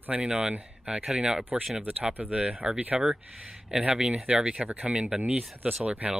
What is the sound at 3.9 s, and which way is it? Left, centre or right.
Speech, centre.